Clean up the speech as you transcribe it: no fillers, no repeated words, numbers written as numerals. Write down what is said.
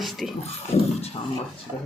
মিষ্টি।